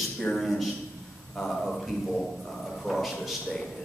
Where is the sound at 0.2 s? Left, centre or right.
Centre.